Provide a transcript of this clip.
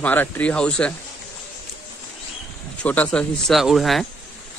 हमारा tree house है, छोटा सा हिस्सा और है।